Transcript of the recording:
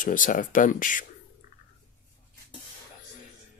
Set of bench.